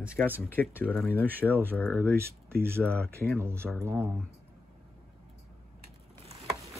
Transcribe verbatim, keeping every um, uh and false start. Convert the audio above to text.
It's got some kick to it. I mean, those shells are, or these, these uh, candles are long.